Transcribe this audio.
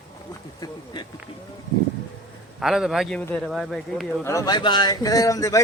હાલો તો ભાગીએ બધા, bye bye કહી દે. Hello, bye bye. Ramdev.